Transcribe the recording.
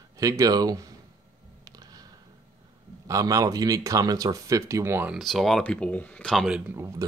Hit go. Amount of unique comments are 51. So a lot of people commented.